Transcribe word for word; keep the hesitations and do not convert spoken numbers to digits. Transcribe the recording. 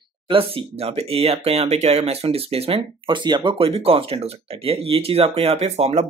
plus c, जहाँ पे ए आपका यहाँ पे क्या आएगा मैक्सिमम डिस्प्लेसमेंट और सी आपका कोई भी कांस्टेंट हो सकता है, ठीक है। ये चीज आपको यहाँ पे फॉर्मूला।